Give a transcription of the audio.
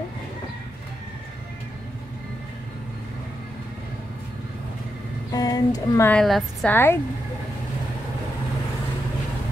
And my left side.